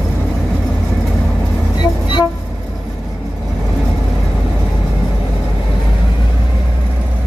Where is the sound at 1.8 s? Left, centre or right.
Left.